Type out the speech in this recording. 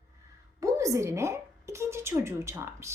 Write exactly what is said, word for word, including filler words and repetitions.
Bunun üzerine ikinci çocuğu çağırmış.